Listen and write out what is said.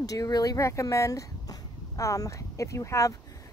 Do really recommend, if you have